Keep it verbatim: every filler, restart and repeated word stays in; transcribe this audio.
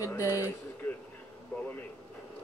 Good day. This is good. Follow me.